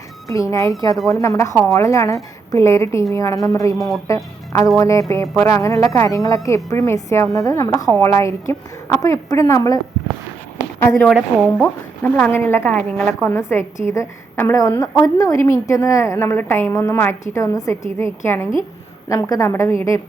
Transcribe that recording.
ക്ലീനായിരിക്കും. അതുപോലെ നമ്മുടെ ഹാളിലാണ് പിള്ളേർ TV കാണുന്ന റിമോട്ട്, അതുപോലെ പേപ്പർ, അങ്ങനെയുള്ള കാര്യങ്ങളൊക്കെ എപ്പോഴും മെസ്സിയാവുന്നത് നമ്മുടെ ഹാളായിരിക്കും. അപ്പോൾ എപ്പോഴും നമ്മൾ അതിലൂടെ പോകുമ്പോൾ നമ്മൾ അങ്ങനെയുള്ള കാര്യങ്ങളൊക്കെ ഒന്ന് സെറ്റ് ചെയ്ത് നമ്മൾ ഒന്ന് ഒരു മിനിറ്റ് ഒന്ന് നമ്മൾ ടൈമൊന്ന് മാറ്റിയിട്ട് ഒന്ന് സെറ്റ് ചെയ്ത് വെക്കുകയാണെങ്കിൽ നമുക്ക് നമ്മുടെ വീട്.